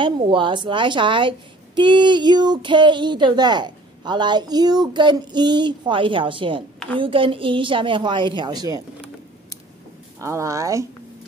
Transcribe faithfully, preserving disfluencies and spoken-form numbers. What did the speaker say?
Was 来，小孩 D U K E 对不对？好，来 U 跟 E 画一条线，U 跟 E 下面画一条线。好，来。